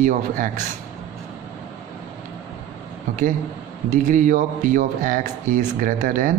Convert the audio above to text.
Of x. Okay, degree of p of x is greater than.